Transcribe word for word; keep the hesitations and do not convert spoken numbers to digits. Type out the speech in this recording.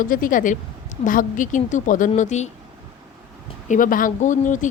জাতিকাদের ভাগ্যে কিন্তু পদোন্নতি এবার ভাগ্য উন্নতি।